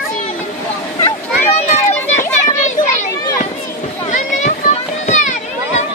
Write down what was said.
Non me lo fa provare.